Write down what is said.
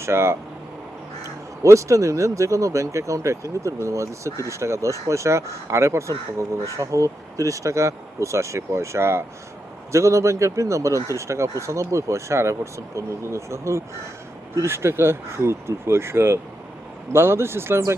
Western union যে কোনো bank অ্যাকাউন্টে 1 রিঙ্গিতের বিনিময়ে দিচ্ছে 30 টাকা 10 পয়সা, 2.5% প্রণোদনা সহ 30 টাকা 85 পয়সা। যে কোনো ব্যাংকের পিন নাম্বার 29 টাকা 95 পয়সা, 2.5% প্রণোদনা সহ 30 টাকা 70 পয়সা। বাংলাদেশ ইসলামী ব্যাংক।